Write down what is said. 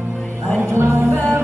I climb.